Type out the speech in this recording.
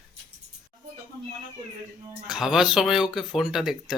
তখন মনে করবে যে খাবার সময় ওকে ফোনটা দেখতে।